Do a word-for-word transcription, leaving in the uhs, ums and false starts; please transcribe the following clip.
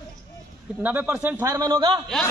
नब्बे percent fireman होगा।